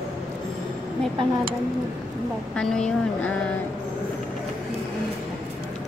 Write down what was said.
May pangalan yun. Ano yun?